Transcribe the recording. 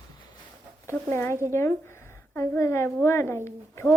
Çok merak ediyorum. Arkadaşlar, bu arada çok